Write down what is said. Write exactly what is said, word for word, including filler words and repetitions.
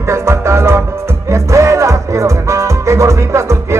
El pantalón, que te las quiero ver, qué gorditas tus piernas.